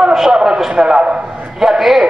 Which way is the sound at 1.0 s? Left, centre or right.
Right.